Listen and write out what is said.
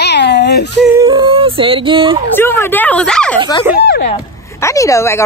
Ass. Say it again. Super Devil's ass. I need a